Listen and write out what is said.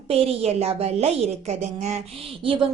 பெரிய லெவல்ல இருக்குதுங்க. இவங்க.